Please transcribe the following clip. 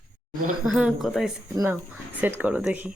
কোথায়? নাও সেট করো দেখি।